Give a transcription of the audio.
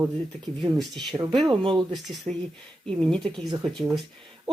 Такі в юності ще робила, в молодості своїй, і мені таких захотілося.